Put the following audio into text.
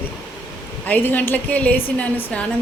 5 గంటలకే లేచి నన్ను స్నానం.